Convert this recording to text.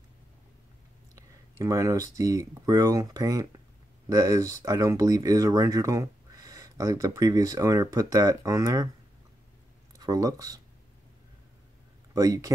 You might notice the grill paint. That is, I don't believe is original. I think the previous owner put that on there for looks. But you